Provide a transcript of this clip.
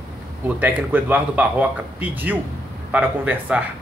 O técnico Eduardo Barroca pediu para conversar.